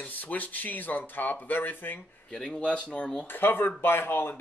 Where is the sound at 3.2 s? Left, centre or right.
Left.